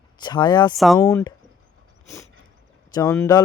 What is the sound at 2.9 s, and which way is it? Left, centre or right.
Speech, centre.